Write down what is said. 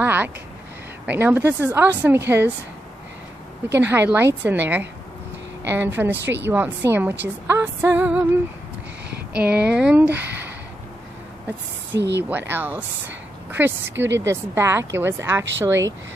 Black right now, but this is awesome because we can hide lights in there, and from the street you won't see them, which is awesome. And let's see what else. Chris scooted this back. It was actually